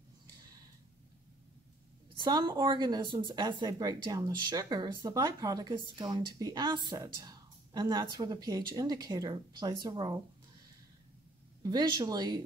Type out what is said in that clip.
Some organisms, as they break down the sugars, the byproduct is going to be acid, and that's where the pH indicator plays a role. Visually,